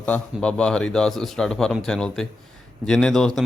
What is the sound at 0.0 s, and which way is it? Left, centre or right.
Speech, centre.